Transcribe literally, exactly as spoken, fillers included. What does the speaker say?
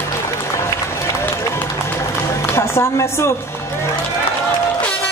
Hassan Mesut.